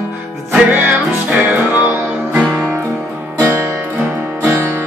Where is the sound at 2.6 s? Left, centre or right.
Right.